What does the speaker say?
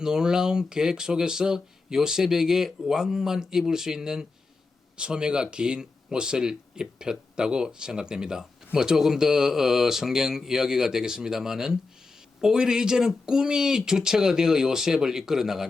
놀라운 계획 속에서 요셉에게 왕만 입을 수 있는 소매가 긴 옷을 입혔다고 생각됩니다. 뭐 조금 더 성경 이야기가 되겠습니다만은 오히려 이제는 꿈이 주체가 되어 요셉을 이끌어 나갑니다.